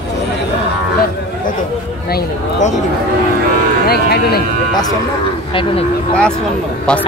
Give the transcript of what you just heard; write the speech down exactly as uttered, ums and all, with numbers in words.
কত? নাই। কত দিবেন? নাই, ষাটও নেই। পাঁচপান্ন? ষাটও নেই। পাঁচপান্ন। পাঁচ।